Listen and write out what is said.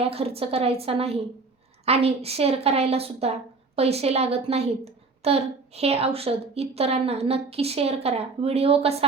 खर्च करायचा नाही आणि शेअर करायलासुद्धा पैसे लागत नाहीत. तर हे औषध इतरांना नक्की शेअर करा. व्हिडिओ कसा